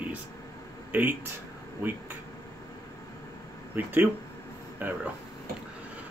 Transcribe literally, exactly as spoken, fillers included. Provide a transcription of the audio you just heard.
Eight, week, week two. There we go.